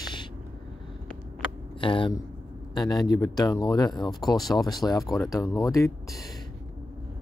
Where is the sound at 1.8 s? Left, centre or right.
Left.